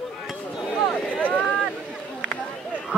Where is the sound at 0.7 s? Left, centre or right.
Left.